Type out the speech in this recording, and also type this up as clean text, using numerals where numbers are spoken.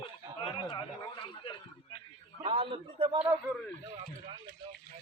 हा, तिच्या मनावर फिरून.